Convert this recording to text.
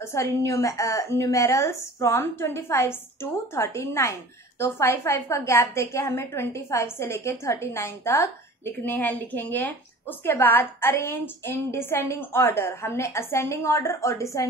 Sorry numerals from 25 to 39। तो 5 5 का gap देके हमें 25 से लेके 39 तक लिखने हैं, लिखेंगे। उसके बाद arrange in descending order, हमने असेंडिंग ऑर्डर और